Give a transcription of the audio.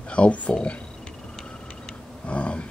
helpful.